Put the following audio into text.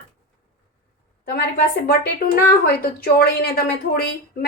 તમારી પાસે બટેટું ના હોય તો ચોળીને તમે થોડી.